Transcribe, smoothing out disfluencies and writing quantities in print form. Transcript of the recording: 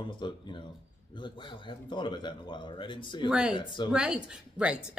With the, you know, you're like, wow, I haven't thought about that in a while, or I didn't see it like that. So. Right.